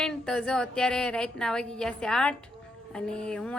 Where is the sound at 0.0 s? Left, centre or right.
Centre.